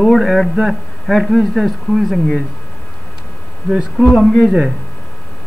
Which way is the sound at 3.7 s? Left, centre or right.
Centre.